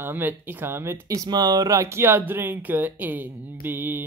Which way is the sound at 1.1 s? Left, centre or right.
Right.